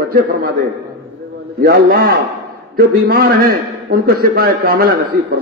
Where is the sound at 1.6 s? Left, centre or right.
Right.